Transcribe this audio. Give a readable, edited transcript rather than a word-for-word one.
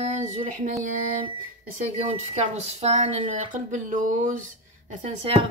Azul ḥmayan. Ass-agi ad wen-d-fkeɣ lweṣfa n qelb lluz. Atan sɛiɣ.